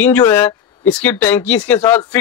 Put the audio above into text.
जो है इसकी टैंकी इसके साथ।